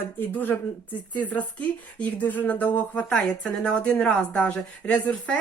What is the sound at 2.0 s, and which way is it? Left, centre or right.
Speech, left.